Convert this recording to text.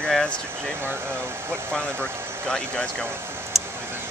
I asked J-Mart, what finally got you guys going? What do you think?